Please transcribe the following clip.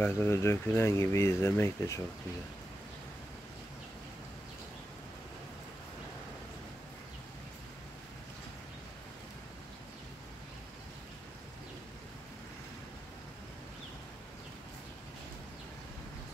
Yaprakları dökülen gibi izlemek de çok güzel.